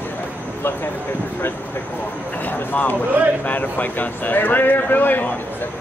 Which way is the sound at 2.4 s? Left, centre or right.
Left.